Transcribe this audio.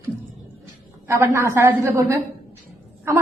আবার না সাড়া দিলে বলবে।